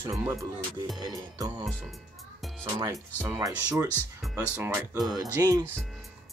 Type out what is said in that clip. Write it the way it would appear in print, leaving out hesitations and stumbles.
Them up a little bit and then throw on some right shorts or some right jeans.